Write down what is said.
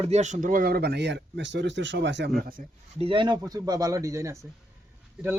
দিয়ে সুন্দরভাবে আমরা বানাই, আর মেস্তর সব আছে আমার কাছে। ডিজাইনও প্রচুর ভালো ডিজাইন আছে। এটা।